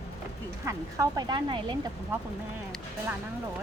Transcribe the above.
หรือหันเข้าไปด้านในเล่นกับคุณพ่อคุณแม่ เวลานั่งรถ